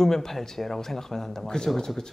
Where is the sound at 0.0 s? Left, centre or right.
Centre.